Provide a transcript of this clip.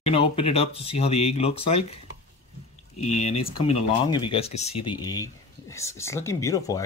I'm gonna open it up to see how the egg looks like. And it's coming along. If you guys can see the egg, it's looking beautiful.